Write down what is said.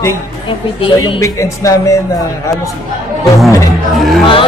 Every day. So yung weekends namin halos.